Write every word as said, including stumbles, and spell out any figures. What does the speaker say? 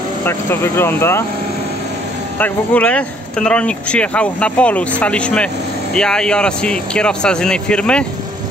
Tak to wygląda. Tak w ogóle ten rolnik przyjechał na polu. Staliśmy ja i oraz i kierowca z innej firmy.